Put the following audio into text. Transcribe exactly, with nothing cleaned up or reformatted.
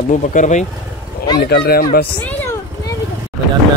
अबू बकर भाई और निकल रहे हैं हम बस बाजार में।